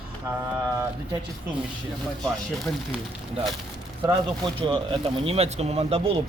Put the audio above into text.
Дитячі суміші з Іспанії. Ще бинти. Да. Сразу хочу этому німецькому мандаболу.